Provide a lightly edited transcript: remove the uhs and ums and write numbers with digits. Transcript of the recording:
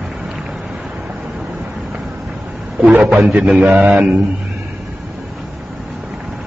Kula panjenengan.